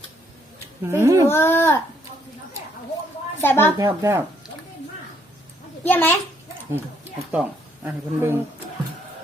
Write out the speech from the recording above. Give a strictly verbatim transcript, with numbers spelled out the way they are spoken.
ฟินเวอร์ แซ่บปะ แซ่บแซ่บ เยี่ยมไหม อืมถูกต้องอ่ะให้เพิ่นเบิ่ง